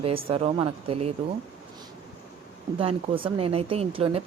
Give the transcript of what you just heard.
వేస్తారో మనకు తెలియదు. దానికోసం నేనైతే ఇంట్లోనే.